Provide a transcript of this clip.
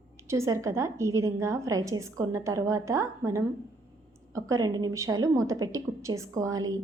చూసారు కదా, ఈ విధంగా ఫ్రై చేసుకున్న తర్వాత మనం ఒక 2 నిమిషాలు మూత పెట్టి కుక్ చేసుకోవాలి.